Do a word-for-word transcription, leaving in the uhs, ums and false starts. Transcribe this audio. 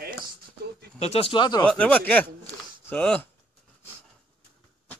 Da darfst du auch drauf. Ja, warte, gleich. So.